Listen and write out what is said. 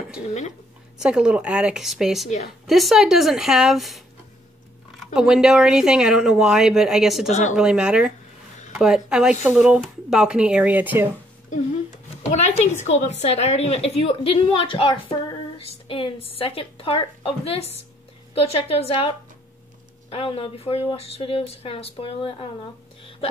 In a minute. It's like a little attic space. Yeah. This side doesn't have a window or anything. I don't know why, but I guess it doesn't really matter. But I like the little balcony area too. Mm-hmm. What I think is cool about the set, I already, if you didn't watch our first and second part of this, go check those out. I don't know, before you watch this video, just kind of spoil it. I don't know. But